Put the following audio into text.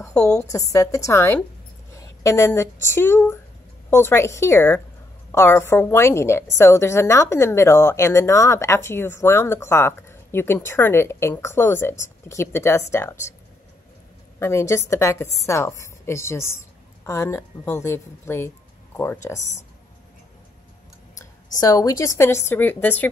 Hole to set the time, and then the two holes right here are for winding it. So there's a knob in the middle, and the knob, after you've wound the clock, you can turn it and close it to keep the dust out. I mean, just the back itself is just unbelievably gorgeous. So we just finished this.